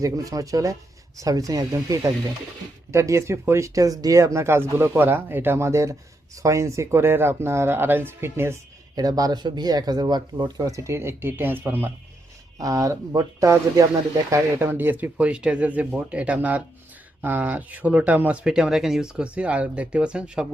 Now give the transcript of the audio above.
যে কোনো সমস্যা হলে সার্ভিসিং একদম ফ্রি থাকবে। এটা ডিএসপি 4 স্টেজ দিয়ে আপনার কাজগুলো করা। এটা আমাদের 6 ইঞ্চি করে আপনার 2.5 ইঞ্চি ফিটনেস। এটা 1200 V 1000 watt load ক্যাপাসিটির একটি ট্রান্সফরমার। আর বোর্ডটা যদি আপনাদের দেখায়, এটা আমার ডিএসপি 4 স্টেজের যে বোর্ড, এটা আপনার 16টা মসফেটই আমরা এখানে ইউজ করছি। আর দেখতে পাচ্ছেন সব।